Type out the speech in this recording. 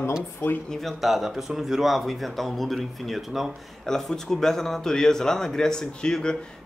Não foi inventada. A pessoa não virou, ah, vou inventar um número infinito. Não. Ela foi descoberta na natureza, lá na Grécia Antiga.